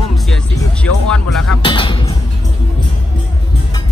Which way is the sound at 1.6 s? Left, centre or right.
Centre.